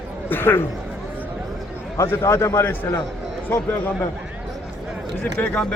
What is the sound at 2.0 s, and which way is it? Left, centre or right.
A man's voice, left.